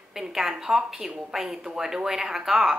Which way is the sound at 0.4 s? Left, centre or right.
Centre.